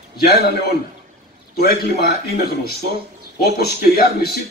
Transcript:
Για έναν αιώνα. Το έγκλημα είναι γνωστό, όπως και η άρνησή.